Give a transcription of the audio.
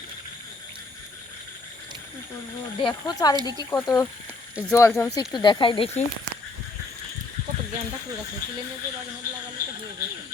কি করবো, দেখো চারিদিকে কত জল জমছে, একটু দেখাই দেখি। কত গেন্দা ফুল গাছ তুলে নিয়ে যে বাড়ির মধ্যে লাগালে তো হয়ে যেত।